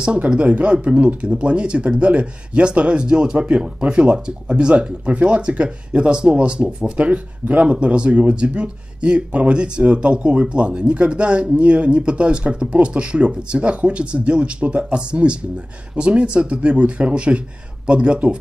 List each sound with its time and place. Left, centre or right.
0.0 s speech: centre